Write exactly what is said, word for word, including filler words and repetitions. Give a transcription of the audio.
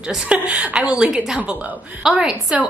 Just, I will link it down below. All right, so